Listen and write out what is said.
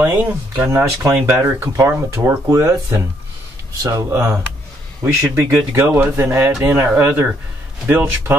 Clean, got a nice clean battery compartment to work with, and so we should be good to go with and add in our other bilge pump.